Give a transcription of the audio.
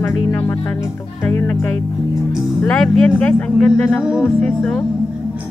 Malinaw mata nito. Siya yung nag-guide. Live yan guys. Ang ganda ng boses oh.